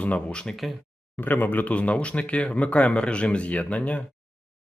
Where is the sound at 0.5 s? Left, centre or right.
Centre.